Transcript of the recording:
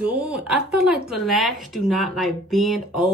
I feel like the lash do not like bend over.